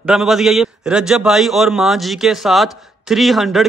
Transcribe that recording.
ड्रामेबाजी है ये। रजब भाई और माँ जी के साथ 300।